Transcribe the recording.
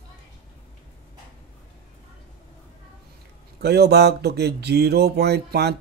કયો ભાગ? તો કે 0.5.